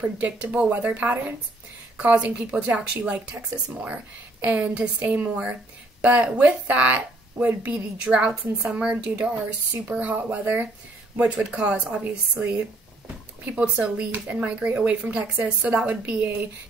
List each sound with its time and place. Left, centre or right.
0.2 s a woman's voice: centre